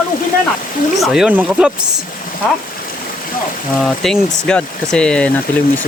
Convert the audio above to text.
So yun mga ka-flops. Ha? Thanks God kasi natilo yung.